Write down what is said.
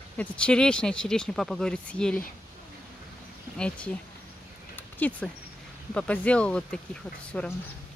Это черешня, черешню папа говорит, съели эти птицы. Папа сделал вот таких вот все равно.